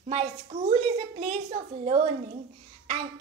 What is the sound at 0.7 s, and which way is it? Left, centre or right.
A woman's voice, right.